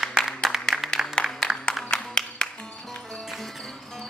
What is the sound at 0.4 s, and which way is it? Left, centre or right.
Music, centre.